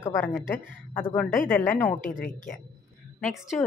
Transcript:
പറഞ്ഞിട്ട്. അതുകൊണ്ട് ഇതെല്ലാം നോട്ട് ചെയ്ത് വെക്കുക. നെക്സ്റ്റ്.